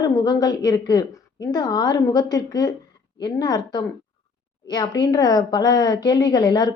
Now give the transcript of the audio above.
முகங்கள் இருக்குது. இந்த 6 முகத்திற்கு என்ன அர்த்தம் அப்படின்ற பல கேள்விகள் எல்லாருக்கும்.